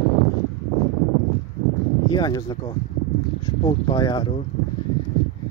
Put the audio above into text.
Hiányoznak a sportpályáról.